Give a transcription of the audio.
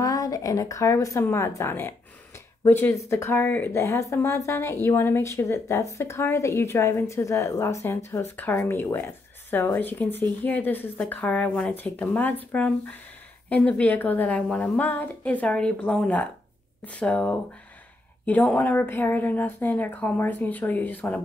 Mod and a car with some mods on it, which is the car that has the mods on it. You want to make sure that that's the car that you drive into the Los Santos car meet with. So as you can see here, this is the car I want to take the mods from, and the vehicle that I want to mod is already blown up. So you don't want to repair it or nothing or call Mors Mutual. You just want to